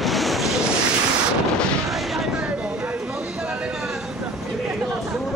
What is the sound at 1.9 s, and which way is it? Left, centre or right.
Artillery fire, centre.